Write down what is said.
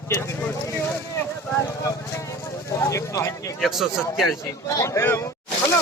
187.